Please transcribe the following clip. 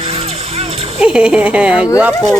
Gwapo.